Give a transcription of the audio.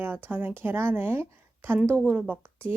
저는 계란을 단독으로 먹지.